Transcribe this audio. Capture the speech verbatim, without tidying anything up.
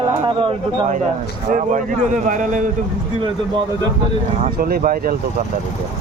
ভিডিওতে ভাইরাল হয়ে তো বুঝতে পারছো। আসলে ভাইরাল দোকানদার এটা।